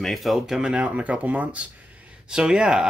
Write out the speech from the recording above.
Mayfeld coming out in a couple months. So yeah,